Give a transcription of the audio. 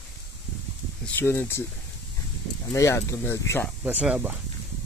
Nsuo no nti, Nyame yɛ adom atwa bɛsan aba.